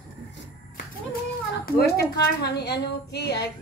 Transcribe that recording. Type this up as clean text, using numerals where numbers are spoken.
Ano mo yung anak mo? Where's the car, honey? Ano, okay? I